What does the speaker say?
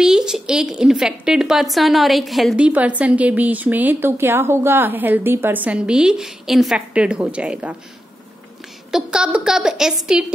बीच, एक infected person और एक हेल्दी पर्सन के बीच में, तो क्या होगा, हेल्दी पर्सन भी इन्फेक्टेड हो जाएगा। तो कब कब STT